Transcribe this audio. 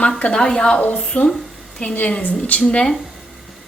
Kadar yağ olsun tencerenizin içinde.